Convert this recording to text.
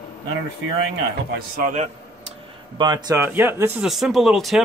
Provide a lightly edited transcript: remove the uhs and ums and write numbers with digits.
Not interfering. I hope I saw that. But yeah, this is a simple little tip.